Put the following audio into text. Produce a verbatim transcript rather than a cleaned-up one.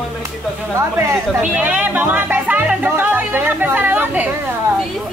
Bien, vamos a empezar entre todos y van a empezar a dónde. Sí.